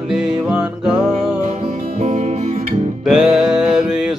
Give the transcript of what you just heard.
Only one God. There is